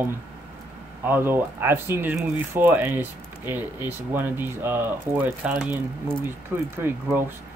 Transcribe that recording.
Although I've seen this movie before, and it's one of these horror Italian movies, pretty gross.